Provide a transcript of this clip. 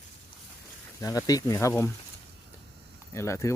หนังกระติกนี่ครับผม นี่แหละถือ